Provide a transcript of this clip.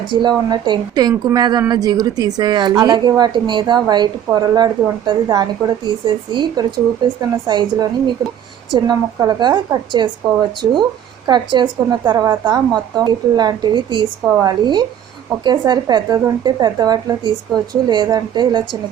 మధ్యలో ఉన్న టెంకు మీద ఉన్న జిగురు తీసేయాలి. అలాగే వాటి మీద వైట్ పొరలాడుతూ ఉంటుంది, దాన్ని కూడా తీసేసి ఇక్కడ చూపిస్తున్న సైజులోని మీకు చిన్న ముక్కలుగా కట్ చేసుకోవచ్చు. కట్ చేసుకున్న తర్వాత మొత్తం లాంటివి తీసుకోవాలి. ఒకేసారి పెద్దది ఉంటే పెద్ద వాటిలో తీసుకోవచ్చు, లేదంటే ఇలా చిన్న.